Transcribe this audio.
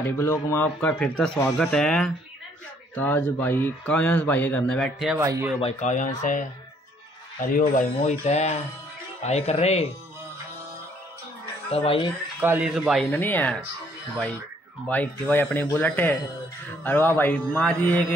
हमारे ब्लॉग में आपका फिर तो स्वागत है। तो आज भाई काव्यांश भाई के घर में बैठे हैं भाई, ये भाई काव्यांश है, अरे वो भाई मोहित है, आए कर रहे। तो भाई कल इस भाई ने नहीं है भाई, बाइक थी भाई अपनी बुलेट है, और वह भाई मारी एक।